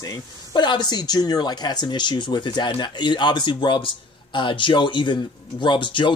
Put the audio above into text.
But obviously, Junior like had some issues with his dad, and it obviously rubs Joe